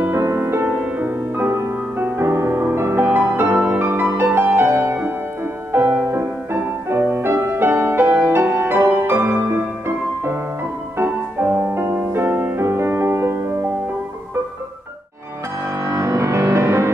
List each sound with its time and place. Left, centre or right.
0.0 s music: right
11.0 s music: right
15.8 s music: right